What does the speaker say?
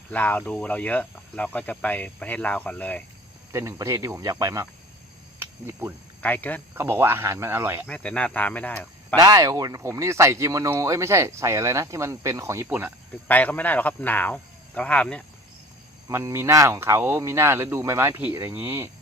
ลาวดูเราเยอะ เราก็จะไปประเทศลาวก่อนเลย เป็นหนึ่งประเทศที่ผมอยากไปมาก ญี่ปุ่น ไกลเกิน เขาบอกว่าอาหารมันอร่อยอะ แม้แต่หน้าตาไม่ได้หรอกไป ได้โอ้โหผมนี่ใส่กิโมโนเอ้ยไม่ใช่ใส่อะไรนะที่มันเป็นของญี่ปุ่นอะ ไปก็ไม่ได้หรอกครับหนาวสภาพเนี้ย มันมีหน้าของเขามีหน้าฤดูใบไม้ผลิอะไรอย่างนี้